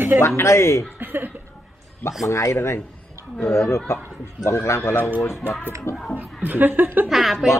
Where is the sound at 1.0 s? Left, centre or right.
Right.